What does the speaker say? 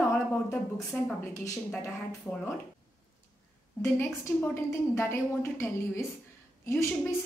All about the books and publication that I had followed. The next important thing that I want to tell you is you should be